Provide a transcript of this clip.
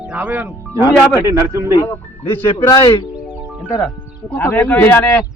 50 అను. 50. నరసింహి. నీ చెప్పిరాయి. ఎంతరా? 50.